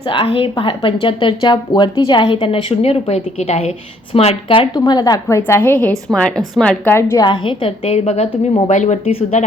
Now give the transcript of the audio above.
आहे 75च्या वरती जे आहे त्यांना 0 रुपये तिकीट आहे. स्मार्ट कार्ड तुम्हाला दाखवायचं आहे. हे स्मार्ट कार्ड जे आहे तर ते बघा, तुम्ही मोबाईलवरती सुद्धा.